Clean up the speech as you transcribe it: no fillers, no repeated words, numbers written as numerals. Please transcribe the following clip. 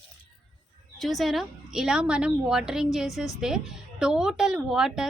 చూసారా, ఇలా మనం వాటరింగ్ చేసేస్తే టోటల్ వాటర్.